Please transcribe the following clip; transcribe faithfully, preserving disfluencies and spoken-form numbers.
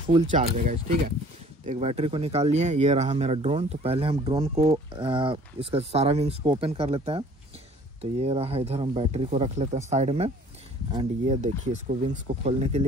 Full charge है guys, ठीक है। तो एक बैटरी को निकाल लिए, ये रहा मेरा ड्रोन। तो पहले हम ड्रोन को आ, इसका सारा विंग्स को ओपन कर लेते हैं। तो ये रहा, इधर हम बैटरी को रख लेते हैं साइड में। एंड ये देखिए इसको विंग्स को खोलने के लिए।